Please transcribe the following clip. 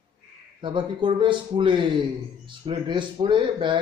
তারপর কি করবে? স্কুলে ড্রেস পরে ব্যাগ।